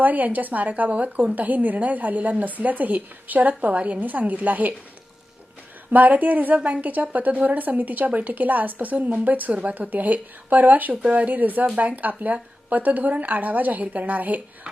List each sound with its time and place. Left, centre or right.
0.0 s speech: right
5.9 s speech: right